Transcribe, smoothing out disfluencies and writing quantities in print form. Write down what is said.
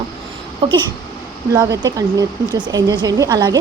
Okay, blog అయితే continue చూసి enjoy చేయండి. అలాగే.